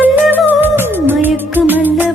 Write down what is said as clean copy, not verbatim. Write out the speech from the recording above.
அல்லவோ மயக்கம் அல்லவோ.